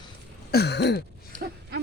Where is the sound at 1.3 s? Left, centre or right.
Right.